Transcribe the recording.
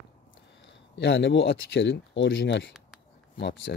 Yani bu Atiker'in orijinal mapseni.